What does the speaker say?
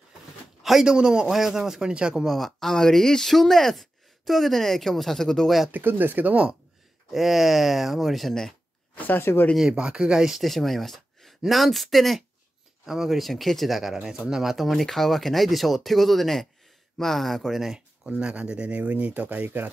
はい、どうもどうも、おはようございます。こんにちは、こんばんは。甘栗旬です。というわけでね、今日も早速動画やっていくんですけども、甘栗旬ね、久しぶりに爆買いしてしまいました。なんつってね、甘栗旬ケチだからね、そんなまともに買うわけないでしょう。ってことでね、まあ、これね、こんな感じでね、ウニとかイクラ。